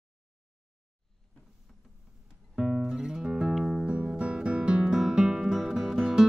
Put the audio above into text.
(no speech)